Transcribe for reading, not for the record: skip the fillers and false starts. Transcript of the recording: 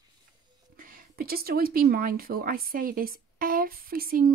But just always be mindful. I say this every single